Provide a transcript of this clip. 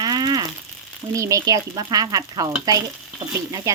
มื้อนี้แม่แก้วสิมาพาผัดข้าวใส่กะปินะจ๊ะ